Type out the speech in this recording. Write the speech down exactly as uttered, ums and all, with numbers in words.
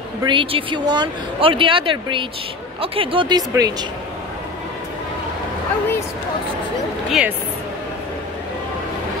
Bridge if you want, or the other bridge. Okay, go this bridge. Are we supposed to? Yes.